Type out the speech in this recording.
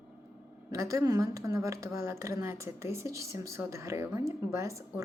На той момент вона вартувала 13 700 гривень без